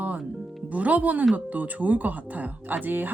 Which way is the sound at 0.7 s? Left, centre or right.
Right.